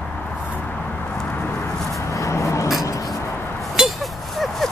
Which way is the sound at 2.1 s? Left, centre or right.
Left.